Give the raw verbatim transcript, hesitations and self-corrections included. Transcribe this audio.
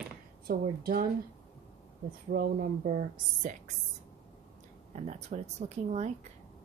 So we're done with row number six, and that's what it's looking like.